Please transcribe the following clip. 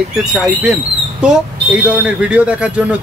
দেখতে চাইবেন। তো এই ধরনের ভিডিও দেখার জন্য।